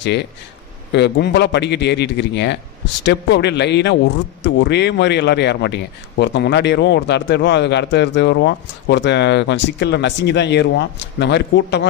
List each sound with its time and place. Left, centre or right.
0.0 s a man's voice: left